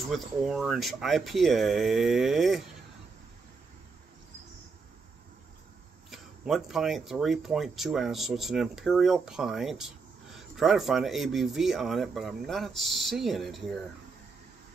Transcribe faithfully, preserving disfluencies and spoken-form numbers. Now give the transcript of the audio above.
With Orange I P A. One pint, three point two ounce, so it's an imperial pint. Try to find an A B V on it, but I'm not seeing it here.